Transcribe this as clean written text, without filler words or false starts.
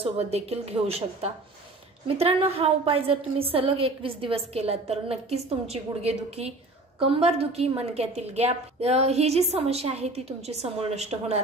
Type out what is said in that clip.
सोबत देखील घेऊ शकता. मित्रांनो, हा उपाय जर तुम्ही सलग 21 दिवस केला तर नक्कीच तुमची गुडघेदुखी, कंबरदुखी, मणक्यातील गॅप ही जी समस्या आहे ती तुमची समूळ नष्ट होणार.